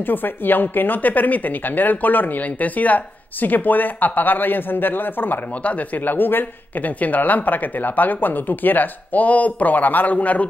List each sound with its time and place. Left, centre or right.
0.0 s a woman's voice: left
5.6 s a woman's voice: left